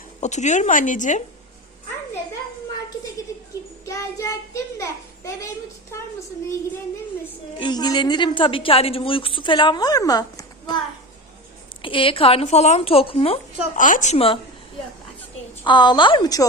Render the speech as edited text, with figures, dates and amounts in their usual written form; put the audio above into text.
Oturuyorum anneciğim. Anne, ben markete gidip gelecektim de bebeğimi tutar mısın? İlgilenir misin? İlgilenirim tabii ki anneciğim. Uykusu falan var mı? Var. Karnı falan tok mu? Tok. Aç mı? Yok, aç değil. Ağlar mı çok?